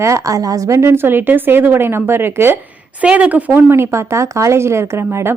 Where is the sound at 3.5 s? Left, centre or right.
Right.